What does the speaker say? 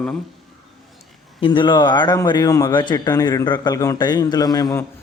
ఇందులో ఆడ మరియు మగ చెట్టు అని రెండు రకాలుగా ఉంటాయి. ఇందులో మేము